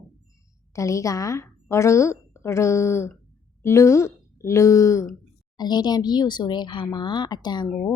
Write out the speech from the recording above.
ဒါလေးကရရလူလူအလေတံပြီးကိုဆိုတဲ့အခါမှာအတန်ကို